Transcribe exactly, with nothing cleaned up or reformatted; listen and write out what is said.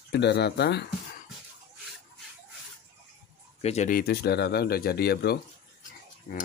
Sudah rata. Oke, jadi itu sudah rata, sudah jadi ya bro.